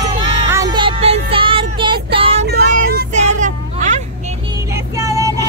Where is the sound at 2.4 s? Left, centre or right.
Right.